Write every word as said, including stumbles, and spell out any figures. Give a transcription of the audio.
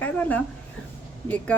काय झालं, एका.